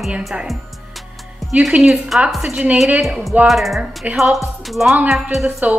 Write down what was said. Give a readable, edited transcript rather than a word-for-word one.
The inside. You can use oxygenated water. It helps long after the soap.